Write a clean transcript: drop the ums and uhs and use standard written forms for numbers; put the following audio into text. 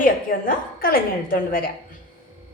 ഒക്കെ ഒന്ന് കളഞ്ഞെടുത്തോണ്ട് വരാം.